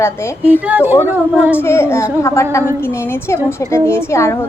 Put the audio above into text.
দেয়। তো ওরকম হচ্ছে খাবারটা আমি কিনে এনেছি এবং সেটা দিয়েছি। আর।